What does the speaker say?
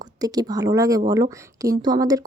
করতে কি ভালো লাগে বলো? কিন্তু আমাদের।